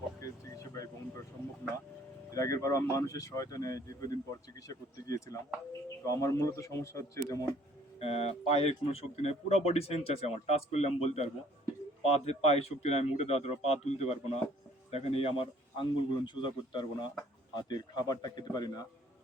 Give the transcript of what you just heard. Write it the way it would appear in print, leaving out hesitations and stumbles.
পক্ষে চিকিৎসা ব্যয় বহন করা সম্ভব না। এর আগের বারও আমি মানুষের সহায়তা নিয়ে দীর্ঘদিন পর চিকিৎসা করতে গিয়েছিলাম। তো আমার মূলত সমস্যা হচ্ছে যেমন পায়ের কোনো শক্তি নেই, পুরো বডি সেন্স আছে আমার, টাচ করলে আমি বলতে পারবো। পায়ের শক্তি নেই, আমি উঠে দাঁড়াতে পারবো, পা তুলতে পারবো না। দেখেন এই আমার আঙ্গুলগুলো সোজা করতে পারবো না, হাতের খাবারটা খেতে পারি না।